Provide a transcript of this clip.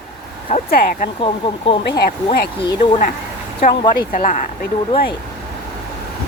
เขาแจกกันโคมโคมโคมไปแหกหูแหกขีดูนะ ช่องบอสอิสระไปดูด้วย